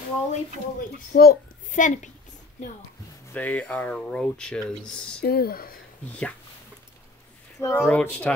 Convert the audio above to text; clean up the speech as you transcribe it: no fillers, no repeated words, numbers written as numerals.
Roly polies. Well, centipedes. No. They are roaches. Ugh. Yeah. So roach time.